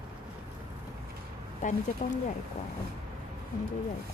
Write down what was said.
แต่อันนี้จะต้นใหญ่กว่า อันนี้จะใหญ่กว่า